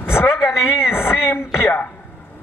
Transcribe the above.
Slogan hii si mpya.